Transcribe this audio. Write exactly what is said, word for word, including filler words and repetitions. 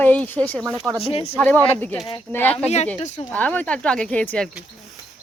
এই শেষে মানে কটার দিকে? সাড়ে বারোটার দিকে না একটার দিকে? আমি ওই তার একটু আগে খেয়েছি আর কি।